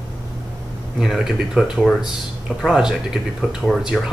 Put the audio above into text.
You know, it can be put towards a project. It could be put towards your